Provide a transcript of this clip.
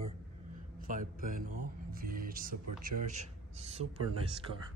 5.0 V8 supercharged, super nice car.